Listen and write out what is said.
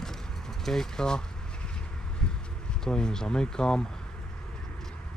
Okejka. To im zamykam.